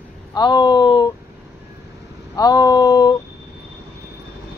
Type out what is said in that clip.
आओ आओ।